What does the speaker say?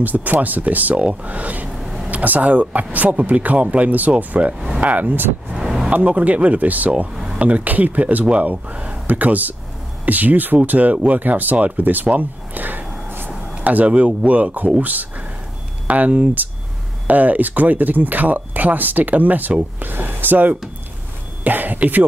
The price of this saw, so I probably can't blame the saw for it. And I'm not going to get rid of this saw. I'm going to keep it as well because it's useful to work outside with this one as a real workhorse, and it's great that it can cut plastic and metal. So if you're